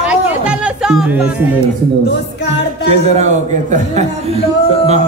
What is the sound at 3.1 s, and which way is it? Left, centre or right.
A man's voice, right.